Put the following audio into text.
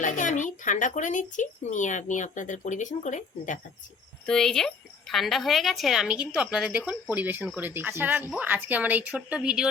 লাগে। আমি ঠান্ডা করে নিচ্ছি, নিয়ে আমি আপনাদের পরিবেশন করে দেখাচ্ছি। তো এই যে ঠান্ডা হয়ে গেছে, আমি কিন্তু আপনাদের দেখুন পরিবেশন করে দিচ্ছি। আশা রাখবো আজকে আমার এই ছোট্ট ভিডিও।